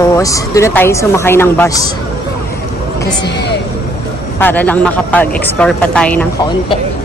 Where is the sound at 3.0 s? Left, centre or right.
Centre.